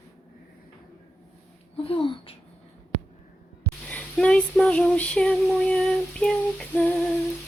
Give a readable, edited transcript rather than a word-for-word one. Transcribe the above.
No wyłącz. No i smażą się moje piękne.